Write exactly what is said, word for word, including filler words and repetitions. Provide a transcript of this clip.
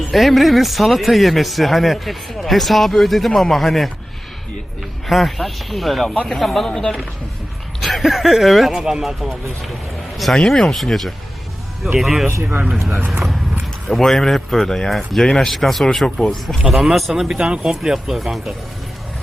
Emre'nin salata yemesi, hani hesabı ödedim ama hani. Heh, Sen çıktın böyle abla. Hakikaten bana bu kadar. Evet. Ama ben Meltem abla istiyorum. Sen yemiyor musun gece? Geliyor. Yok, bana bir şey vermediler ya. E, Bu Emre hep böyle yani. Yayın açtıktan sonra çok bozdu. Adamlar sana bir tane komple yaptılar kanka.